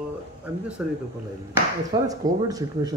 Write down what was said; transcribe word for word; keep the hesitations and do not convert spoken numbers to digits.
आमगे सर्वे करपाक लायिल्ली. As far as COVID situation.